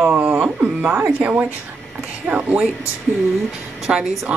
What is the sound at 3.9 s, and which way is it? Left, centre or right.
Speech, centre.